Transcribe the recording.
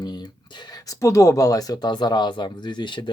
Сподобалась ота зараза в.